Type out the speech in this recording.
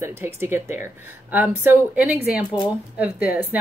that it takes to get there. So an example of this. Now,